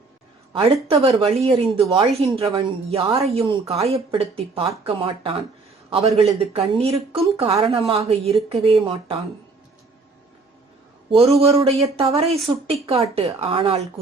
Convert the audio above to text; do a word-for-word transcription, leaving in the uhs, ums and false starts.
அடுத்தவர் வலியறிந்து வாழ்கின்றவன் யாரையும் காயப்படுத்தி பார்க்க மாட்டான். அவர்களது கண்ணீருக்கும் காரணமாக இருக்கவே மாட்டான். ஒருவருடைய தவறை சுட்டிக்காட்டு, ஆனால்.